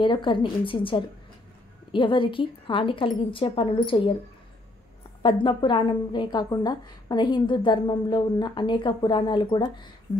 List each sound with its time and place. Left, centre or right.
0.0 s a woman's voice: centre
5.2 s a woman's voice: centre